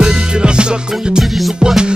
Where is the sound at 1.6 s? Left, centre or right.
Centre.